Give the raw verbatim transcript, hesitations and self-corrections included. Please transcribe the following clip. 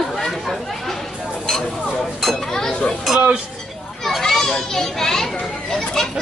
Proost!